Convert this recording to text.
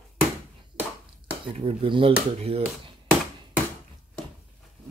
It will be melted here.